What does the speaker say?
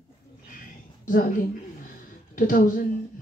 Jal in 2000.